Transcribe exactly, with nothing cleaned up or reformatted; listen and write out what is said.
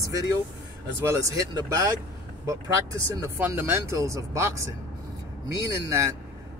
Video, as well as hitting the bag, but practicing the fundamentals of boxing, meaning that.